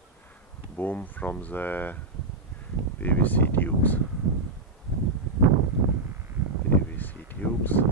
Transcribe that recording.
Boom from the PVC tubes. PVC tubes.